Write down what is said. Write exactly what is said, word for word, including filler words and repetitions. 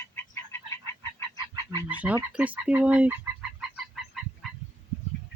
Жабки співають.